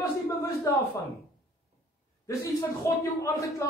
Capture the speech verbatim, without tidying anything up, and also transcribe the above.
Was nie bewus daarvan nie. Dis iets wat God jou aangekla.